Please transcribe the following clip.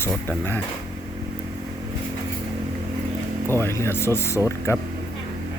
สดๆ นั่นนะ ก้อยเลือดสดๆ กับ